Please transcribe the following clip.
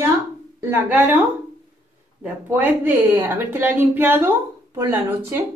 Ya la cara después de habértela limpiado por la noche.